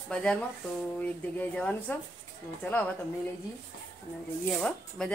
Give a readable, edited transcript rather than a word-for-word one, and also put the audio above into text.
બજારમાં. તો એક જગ્યાએ જવાનું છે, તો ચલો હવે તમને લઈ જઈએ અને જઈએ હવે બજાર.